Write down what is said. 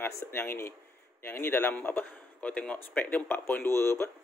Yang ini. Yang ini dalam apa? Kau tengok spek dia 4.2 apa?